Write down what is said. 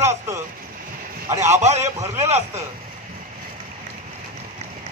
असतं आणि आभाळ हे भरलेलं असतं.